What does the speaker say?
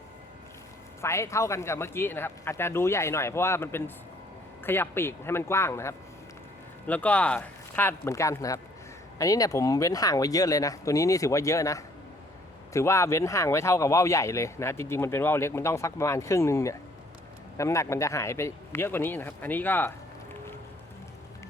ไซส์เท่ากันกับเมื่อกี้นะครับ อาจจะดูใหญ่หน่อยเพราะว่ามันเป็น ขยับปีกให้มันกว้างนะครับ แล้วก็พาดเหมือนกันนะครับ อันนี้เนี่ยผมเว้นห่างไว้เยอะเลยนะ ตัวนี้นี่ถือว่าเยอะนะ ถือว่าเว้นห่างไว้เท่ากับว่าวใหญ่เลยนะ จริงๆมันเป็นว่าวเล็กมันต้องสักประมาณครึ่งหนึงเนี่ย น้ำหนักมันจะหายไปเยอะกว่านี้นะครับ อันนี้ก็